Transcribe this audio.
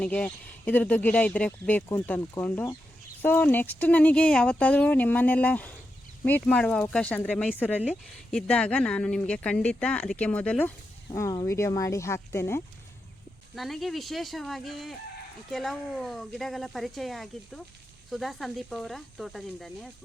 ನನಗೆ ಇದ್ರದ್ದು ಗಿಡ ಇದ್ದರೆ ಬೇಕು ಅಂತ ಅಂದ್ಕೊಂಡು. ಸೊ ನೆಕ್ಸ್ಟ್ ನನಗೆ ಯಾವತ್ತಾದರೂ ನಿಮ್ಮನ್ನೆಲ್ಲ ಮೀಟ್ ಮಾಡುವ ಅವಕಾಶ ಅಂದರೆ ಮೈಸೂರಲ್ಲಿ ಇದ್ದಾಗ ನಾನು ನಿಮಗೆ ಖಂಡಿತ ಅದಕ್ಕೆ ಮೊದಲು ವಿಡಿಯೋ ಮಾಡಿ ಹಾಕ್ತೇನೆ. ನನಗೆ ವಿಶೇಷವಾಗಿ ಕೆಲವು ಗಿಡಗಳ ಪರಿಚಯ ಆಗಿದ್ದು ಸುಧಾ ಸಂದೀಪ್ ಅವರ ತೋಟದಿಂದನೇ.